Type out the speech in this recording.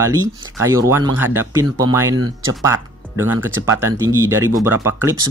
Kali Caio Ruan menghadapin pemain cepat dengan kecepatan tinggi. Dari beberapa klip.